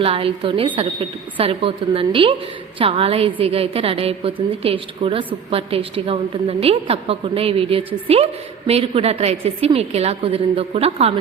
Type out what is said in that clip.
ఆయిల్తోనే సరిపోతుందండి. చాలా ఈజీగా అయితే రెడీ అయిపోతుంది. టేస్ట్ కూడా సూపర్ టేస్టీగా ఉంటుందండి. తప్పకుండా ఈ వీడియో చూసి మీరు కూడా ట్రై చేసి మీకు ఎలా కుదిరిందో కూడా కామెంట్.